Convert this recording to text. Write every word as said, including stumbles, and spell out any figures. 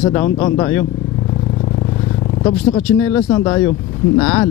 Sa downtown tayo. Tapos nakatsinelas lang tayo. Na.